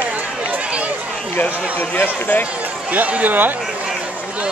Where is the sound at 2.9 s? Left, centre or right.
Right.